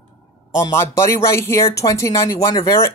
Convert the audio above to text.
On my buddy right here, 2091 Rivera.